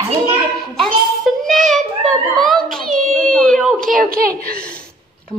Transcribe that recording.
And snap the monkey. Okay.